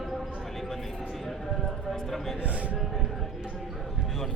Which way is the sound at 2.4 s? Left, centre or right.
Right.